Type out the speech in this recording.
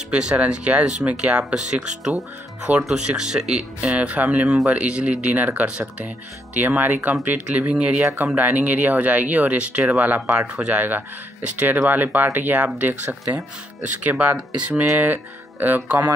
Space arrange किया है जिसमें कि आप 4 to 6 family member easily dinner कर सकते हैं। तो ये हमारी complete living area cum dining area हो जाएगी और स्टेयर वाला पार्ट हो जाएगा। स्टेयर वाले पार्ट ये आप देख सकते हैं। इसके बाद इसमें कॉमन।